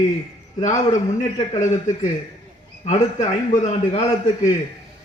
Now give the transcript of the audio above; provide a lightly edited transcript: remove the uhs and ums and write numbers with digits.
திராவிட முன்னேற்ற கழகத்துக்கு அடுத்த 50 ஆண்டு காலத்துக்கு.